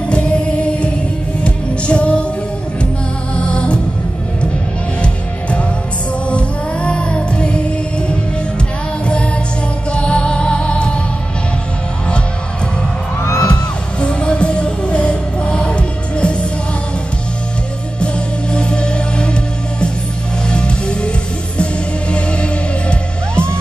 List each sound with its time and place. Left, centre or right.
0.1 s music: left
3.3 s music: left
5.0 s music: left
13.2 s music: left
13.5 s music: left
17.9 s music: centre
20.4 s music: centre
22.1 s music: left